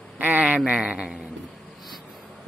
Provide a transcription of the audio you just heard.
Amen.